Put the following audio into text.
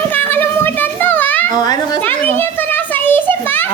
Kakalimutan to, ha? Oh, ano kasi mo? Lagi niyo to nasa isip, ha?